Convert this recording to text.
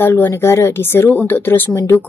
Luar negara diseru untuk terus mendukung.